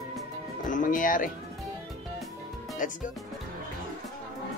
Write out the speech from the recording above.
Anong mangyayari? Let's go!